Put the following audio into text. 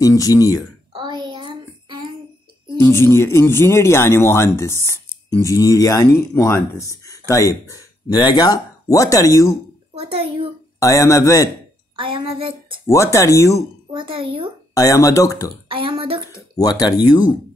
Engineer. I am an Engineer. Engineer يعني مهندس. Engineer يعني مهندس. طيب نراجع. What are you? What are you? I am a vet. I am a vet. What are you? What are you? I am a doctor. I am a doctor. What are you?